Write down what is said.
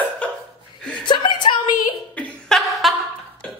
Somebody tell me.